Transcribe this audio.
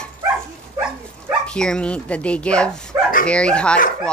Pure meat that they give, very high quality.